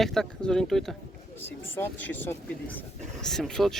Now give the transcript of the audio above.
Їх так зорієнтуйте. 700, 650. 700.